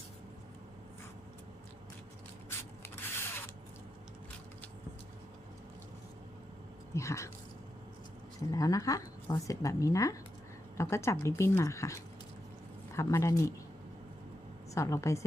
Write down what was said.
นี่ค่ะ เสร็จแล้วนะคะ พอเสร็จแบบนี้นะ เราก็จับริบบิ้นมาค่ะ พับมาด้านนี้ สอดลงไปเส้น